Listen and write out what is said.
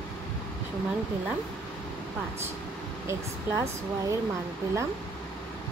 সমান পেলাম 5। X plus ওয়াইয়ের মান পেলাম।